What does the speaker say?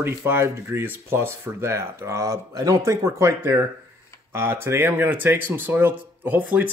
45 degrees plus for that. I don't think we're quite there. Today I'm going to take some soil, hopefully.